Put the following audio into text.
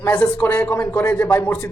Message করে, comment করে যে ভাই মসজিদ।